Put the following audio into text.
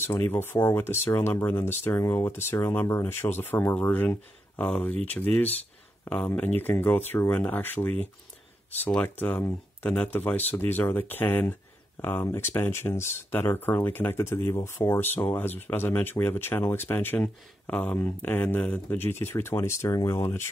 So an EVO4 with the serial number and then the steering wheel with the serial number, and it shows the firmware version of each of these. And you can go through and actually select the net device. So these are the CAN expansions that are currently connected to the EVO4. So as I mentioned, we have a channel expansion and the GT320 steering wheel, and it